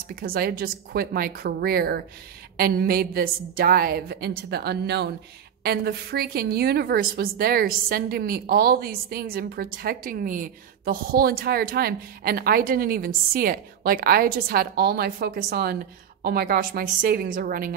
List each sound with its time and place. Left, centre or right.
0.1 s a woman's voice: right